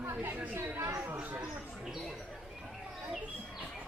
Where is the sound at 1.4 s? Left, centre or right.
Centre.